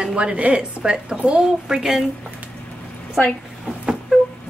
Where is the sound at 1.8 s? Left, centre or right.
Centre.